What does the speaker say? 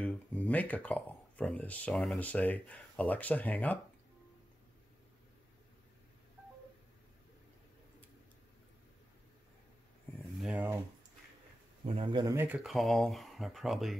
Make a call from this. So I'm going to say, Alexa, hang up. And now when I'm going to make a call, I probably